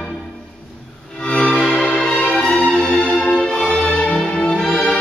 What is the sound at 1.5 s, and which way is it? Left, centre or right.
Music, centre.